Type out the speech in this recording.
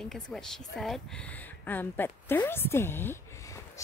Think is what she said. But Thursday,